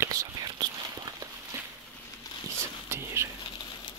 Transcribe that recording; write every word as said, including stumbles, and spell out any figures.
Los abiertos, no importa. Y sentir.